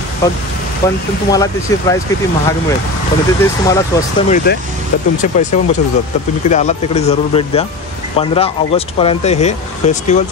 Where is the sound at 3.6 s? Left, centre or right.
Centre.